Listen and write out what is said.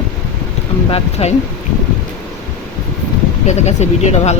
আমি ভাত খাই। আপনাদের কাছে ভিডিওটা ভালো।